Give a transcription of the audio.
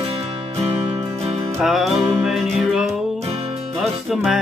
How many roads must a man